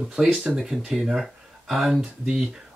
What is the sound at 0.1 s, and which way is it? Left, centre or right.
Speech, centre.